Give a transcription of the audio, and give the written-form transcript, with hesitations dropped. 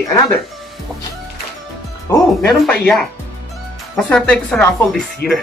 Another. Oh, meron pa iya. Maswerte ko sa raffle this year.